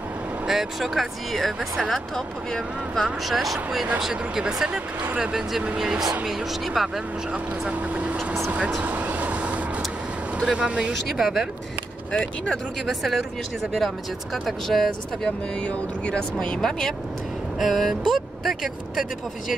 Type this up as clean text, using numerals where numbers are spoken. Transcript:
Przy okazji wesela to powiem Wam, że szykuje nam się drugie wesele, które będziemy mieli w sumie już niebawem. Może okno zamknę, bo nie wiem, czy mnie słychać. Które mamy już niebawem. I na drugie wesele również nie zabieramy dziecka, także zostawiamy ją drugi raz mojej mamie. Bo tak jak wtedy powiedzieli,